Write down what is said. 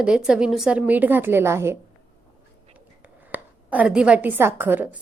चवीनुसार मीठ घातलेलं आहे, अर्धी वाटी साखर.